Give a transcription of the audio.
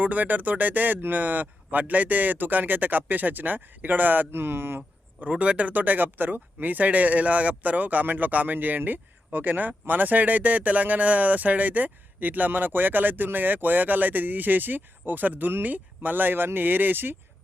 Route వెటర్ తోటి అయితే వడ్లయితే తుకానికి అయితే కప్పేసి వచ్చిన. ఇక్కడ రూట్ వెటర్ తోటే కప్పుతారు. మీ సైడ్ ఎలా కప్పుతారో కామెంట్లో కామెంట్ చేయండి, ఓకేనా. మన సైడ్ అయితే తెలంగాణ సైడ్ అయితే ఇట్లా మన కొయ్యకాలు అయితే ఉన్నాయి కదా, కొయ్యకాలు అయితే తీసేసి ఒకసారి దున్ని మళ్ళీ ఇవన్నీ ఏరేసి.